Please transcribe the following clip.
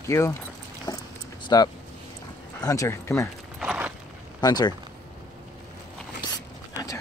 You. Stop. Hunter, come here. Hunter. Hunter.